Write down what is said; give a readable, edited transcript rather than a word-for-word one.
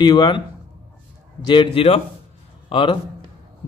1 Z0 और।